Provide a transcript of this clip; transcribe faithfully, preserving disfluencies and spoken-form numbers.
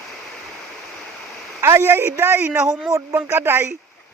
Ay ay day, nahumod bang kaday.